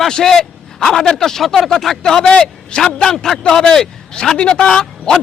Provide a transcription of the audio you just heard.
আমাদেরকে সতর্ক থাকতে হবে, সাবধান থাকতে হবে। স্বাধীনতা।